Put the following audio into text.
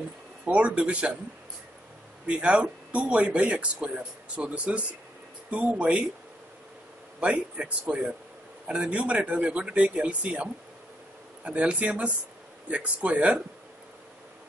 Whole division, we have 2y by x square. So this is 2y by x square. And in the numerator, we are going to take LCM, and the LCM is x square.